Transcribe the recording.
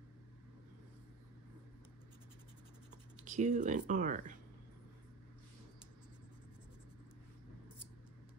Q and R.